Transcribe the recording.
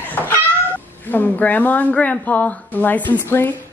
From Grandma and Grandpa, license plate.